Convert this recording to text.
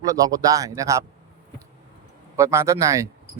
ล็อกรถได้นะครับ เปิดมาด้านใน